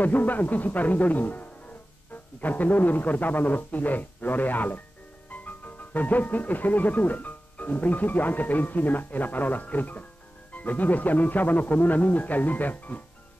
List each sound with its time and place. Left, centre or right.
0.0 s speech: left